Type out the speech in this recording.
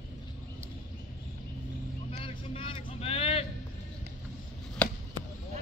Come back, come back, come back.